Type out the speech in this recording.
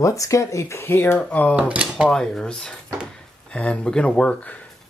Let's get a pair of pliers and we're going to work